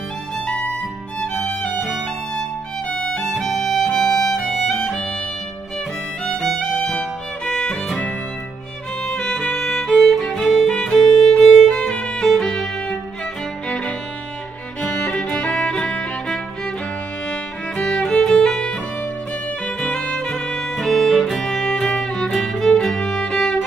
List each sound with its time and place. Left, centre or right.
0.5 s music: left
2.9 s music: centre
3.3 s music: centre
6.2 s music: centre
7.4 s music: centre
9.1 s music: centre
15.2 s music: centre
18.2 s music: centre
19.8 s music: centre
20.7 s music: centre
22.9 s music: centre